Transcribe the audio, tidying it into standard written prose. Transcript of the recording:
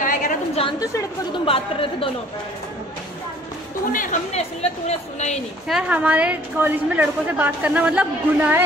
कह रहा तुम जानते हो लड़के को जो तुम बात कर रहे थे दोनों? तूने हमने सुन लिया, तूने सुना ही नहीं। यार हमारे कॉलेज में लड़कों से बात करना मतलब गुनाह है।